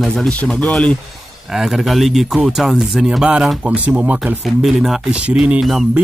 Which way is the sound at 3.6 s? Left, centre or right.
Right.